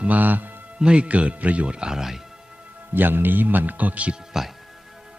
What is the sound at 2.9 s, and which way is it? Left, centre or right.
A man's voice, right.